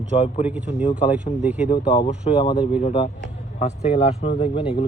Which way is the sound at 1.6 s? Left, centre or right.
Centre.